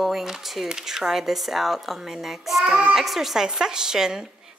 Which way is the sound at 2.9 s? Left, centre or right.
Centre.